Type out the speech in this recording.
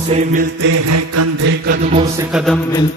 से मिलते हैं कंधे, कदमों से कदम मिलते।